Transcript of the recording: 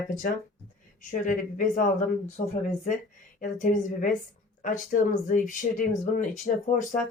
Yapacağım. Şöyle de bir bez aldım. Sofra bezi ya da temiz bir bez. Açtığımızda pişirdiğimiz bunun içine korsak.